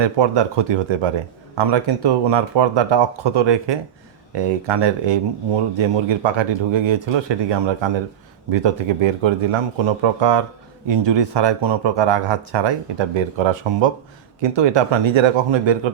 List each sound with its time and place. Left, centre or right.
0.2 s speech: right